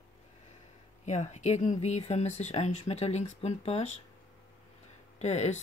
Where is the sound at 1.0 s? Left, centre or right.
Left.